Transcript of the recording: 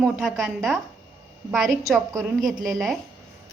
मोठा कांदा बारीक चॉप करून घेतलेला आहे.